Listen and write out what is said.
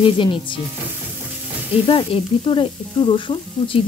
ভেজে নিচ্ছি। এইবার এর ভিতরে একটু রসুন কুচি।